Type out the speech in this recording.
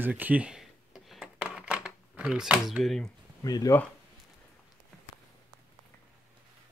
Aqui para vocês verem melhor.